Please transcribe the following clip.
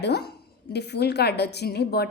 The fool card వచ్చింది.